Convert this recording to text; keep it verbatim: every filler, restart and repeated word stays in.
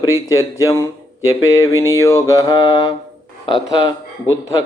ప్రీత్యర్థం జపే వినియోగః. అథ బుద్ధ.